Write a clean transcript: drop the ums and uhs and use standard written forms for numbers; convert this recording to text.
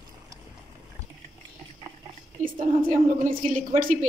इस तरह से हम लोगों ने इसकी लिक्विड सी।